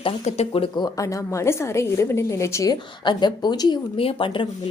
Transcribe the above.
தாக்கத்தை கொடுக்கும். ஆனால் மனசார இறைவனை நினைச்சு அந்த பூஜையை உண்மையாக பண்ணுறவங்களுக்கு.